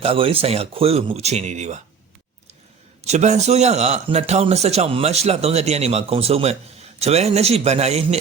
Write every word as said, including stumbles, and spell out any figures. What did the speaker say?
ကာကွယ်ရေးဆိုင်ရာခွဲဝေမှုအခြေအနေတွေပါ။ဂျပန်အစိုးရကနှစ်ထောင့်နှစ်ဆယ့်ခြောက်မတ်လသုံးဆယ့်တစ်ရက်နေ့မှာကုန်ဆုံးမဲ့ဂျပန်လက်ရှိဘဏ္ဍာရေးနှစ်။